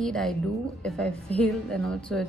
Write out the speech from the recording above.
I do. If I fail, then also.